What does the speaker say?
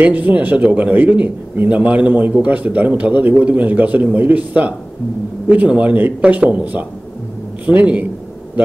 現実には社長お金はいるに、みんな周りのもん動かして誰もタダで動いてくれへんし、ガソリンもいるしさ、うちの周りにはいっぱい人おんのさ、常に。